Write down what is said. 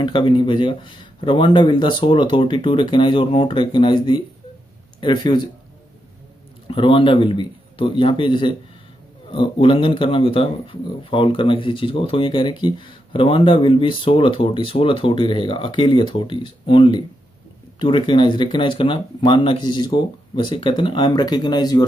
का भी नहीं भेजेगा। Rwanda will the sole authority to recognise or not recognise the refugee, Rwanda will be. तो यहाँ पे जैसे उल्लंघन करना भी होता है, फाउल करना किसी चीज को, तो ये कह रहे हैं कि Rwanda will be sole authority, sole authority रहेगा, अकेली authority, only to recognise, recognise करना, मानना किसी चीज को, वैसे कहते हैं ना I am recognise your।